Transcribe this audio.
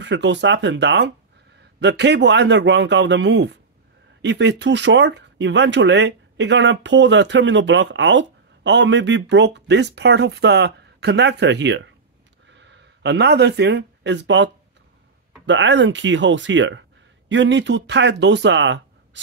Goes up and down, the cable underground gonna move. If it's too short, eventually it's gonna pull the terminal block out or maybe broke this part of the connector here. Another thing is about the Allen key holes here. You need to tie those.